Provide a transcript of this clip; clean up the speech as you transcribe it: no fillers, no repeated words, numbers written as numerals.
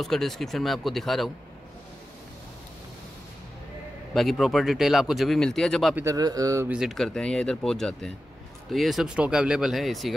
उसका डिस्क्रिप्शन मैं आपको दिखा रहा हूँ। बाकी प्रॉपर डिटेल आपको जब भी मिलती है जब आप इधर विजिट करते हैं या इधर पहुंच जाते हैं। तो ये सब स्टॉक अवेलेबल है एसी का।